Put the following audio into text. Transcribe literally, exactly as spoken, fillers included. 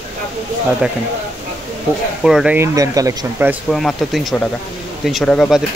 আর দেখেন পুরোটা Indian collection, price পড়বে মাত্র তিনশো টাকা, তিনশো টাকা বাজেট।